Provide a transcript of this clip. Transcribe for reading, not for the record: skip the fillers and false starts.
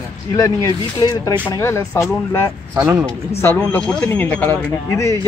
இல்லை நீங்கள் வீட்டிலேயே இது ட்ரை பண்ணீங்களா இல்லை சலூனில்? சலூனில் கொடுத்து நீங்கள் இந்த கலர் இது.